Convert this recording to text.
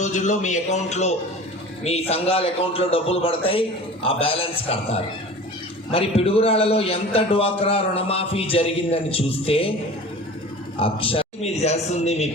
రోజుల్లో మీ అకౌంట్లో, మీ సంఘాల అకౌంట్లో డబ్బులు పడతాయి, ఆ బ్యాలెన్స్ కడతారు. మరి పిడుగురాళ్లలో ఎంత డ్వాక్రా రుణమాఫీ జరిగిందని చూస్తే అక్షరం మీరు చేస్తుంది మీ.